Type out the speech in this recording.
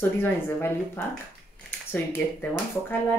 So this one is a value pack. So you get the one for color.